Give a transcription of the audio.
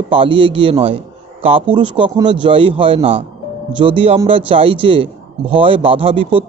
পালিয়ে গিয়ে নয়। কাপুরুষ কখনো জয়ী হয় না। যদি আমরা চাই যে ভয়, বাধা, বিপত্তি।